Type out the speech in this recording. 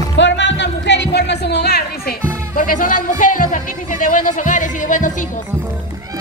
Forma una mujer y formas un hogar, dice. Porque son las mujeres los artífices de buenos hogares y de buenos hijos.